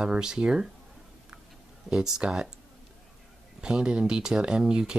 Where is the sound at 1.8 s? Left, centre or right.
Centre.